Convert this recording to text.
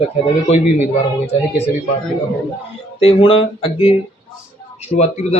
رکھیا جاوے، کوئی وی امیدوار ہووے، چاہے کسے وی پارٹی دا ہووے۔ تے ہن اگے شروعاتی رجحان۔